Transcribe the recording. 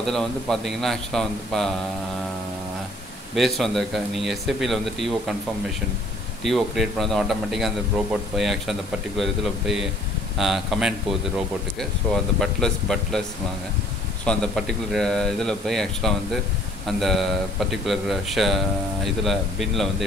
அதில் வந்து பார்த்தீங்கன்னா ஆக்சுவலாக வந்து பேஸ்ட் அந்த நீங்கள் எஸ்ஏபியில் வந்து DO confirmation DO create பண்ணது ஆட்டோமேட்டிக்காக அந்த ரோபோட் போய் ஆக்சுவலாக அந்த பர்டிகுலர் இதில் போய் கமாண்ட் போகுது ரோபோட்டுக்கு. ஸோ அந்த பட்லர்ஸ்வாங்க. ஸோ அந்த பர்டிகுலர் இதில் போய் ஆக்சுவலாக வந்து அந்த பர்டிகுலர் இதில் பின்னில் வந்து.